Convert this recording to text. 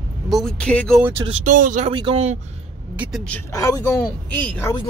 But we can't go into the stores. How we gonna get the? How we gonna eat? How we